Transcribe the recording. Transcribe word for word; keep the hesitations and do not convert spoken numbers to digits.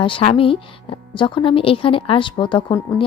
স্বামী যখন আমি এখানে আসব তখন উনি।